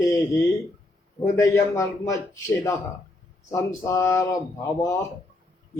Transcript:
హృదయమర్మచ్ఛిద సంసార భవా.